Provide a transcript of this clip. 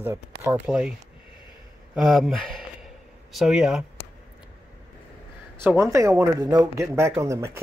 The CarPlay. So yeah. So one thing I wanted to note, getting back on the